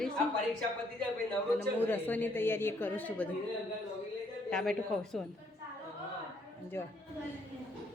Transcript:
આ પરીક્ષા પતી જાય પછી નવરો જ છે અને હું ને. રસોઈની તૈયારી કરું છું બધું. એને અંગત નોકરી લઈ જાય. ટામેટું ખાઉં છું. જો.